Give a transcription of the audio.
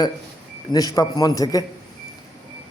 নিষ্পাপ মন থেকে।